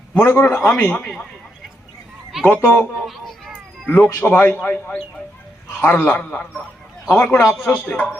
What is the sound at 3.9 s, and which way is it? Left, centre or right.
Speech, left.